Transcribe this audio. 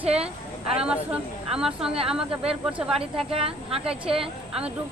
আর আমার সঙ্গে আমাকে বের করছে বাড়ি থেকে, হাঁকাইছে। আমি।